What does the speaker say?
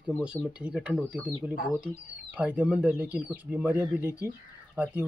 के मौसम में ठीक है, ठंड होती है तो इनके लिए बहुत ही फ़ायदेमंद है, लेकिन कुछ बीमारियां भी लेके आती है।